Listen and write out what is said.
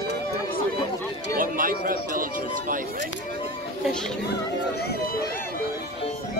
What Minecraft villagers fight? That's true.